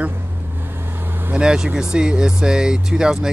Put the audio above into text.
And as you can see, it's a 2008.